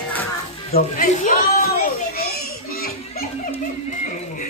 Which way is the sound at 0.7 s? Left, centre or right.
Left.